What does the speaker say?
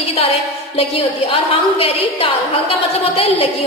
की तारें लगी होती है। और हंग वेरी टाल, हंग का मतलब होता है लगी।